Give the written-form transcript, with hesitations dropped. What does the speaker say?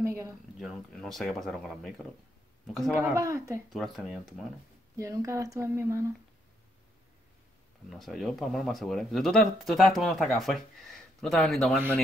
Michelob. Yo no sé qué pasaron con las Michelob. ¿Nunca se ¿Nunca las bajaron? bajaste? Tú las tenías en tu mano. Yo nunca las tuve en mi mano. No sé, yo por lo menos me aseguré. Tú estabas tomando hasta café. Tú no estabas ni tomando ni.